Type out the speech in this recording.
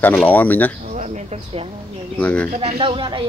កាន់តែល្អមិញណា មានទឹកស្រាំង ហ្នឹងហើយ ប៉ុន្តែនៅនេះអត់អី។